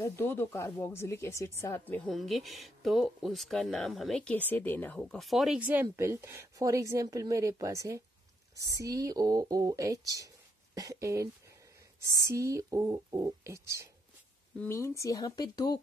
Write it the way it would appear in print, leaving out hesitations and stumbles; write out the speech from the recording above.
दो दो carboxylic acid साथ में होंगे तो उसका नाम हमें कैसे देना होगा। फॉर एग्जाम्पल मेरे पास है COOH and COOH, means यहाँ पे दो।